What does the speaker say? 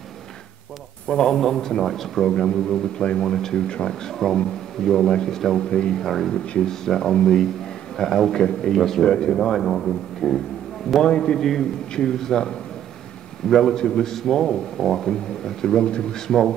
Well, on tonight's programme we will be playing one or two tracks from your latest LP, Harry, which is on the Elka E39 organ. Why did you choose that relatively small organ at a relatively small